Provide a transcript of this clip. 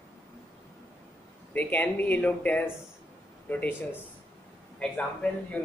They can be looked as notations. Example, you